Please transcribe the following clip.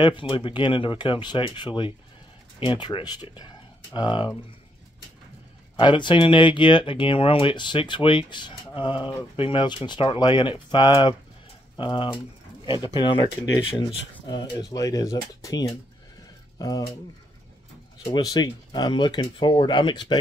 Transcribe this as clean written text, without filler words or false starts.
Definitely beginning to become sexually interested. I haven't seen an egg yet. Again, we're only at 6 weeks. Females can start laying at 5, and depending on their conditions, as late as up to 10. So we'll see. I'm looking forward. I'm expecting.